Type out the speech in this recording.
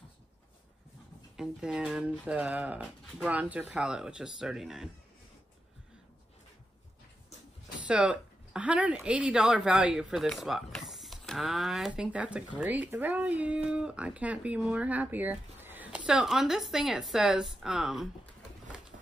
And then the bronzer palette, which is $39. So $180 value for this box. I think that's a great value. I can't be more happier. So on this thing it says,